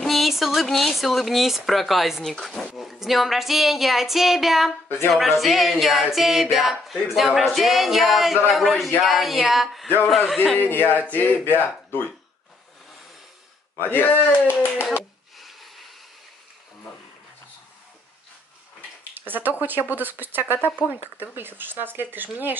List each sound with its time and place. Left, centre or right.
0.0 s speech: centre
4.8 s speech: left
5.1 s speech: centre
10.6 s speech: left
13.7 s speech: left
15.3 s a sound: centre
19.1 s a sound: right
19.6 s speech: right